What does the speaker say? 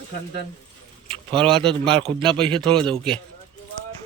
ફરવા તો મારા ખુદના પૈસે થોડો જવું કે.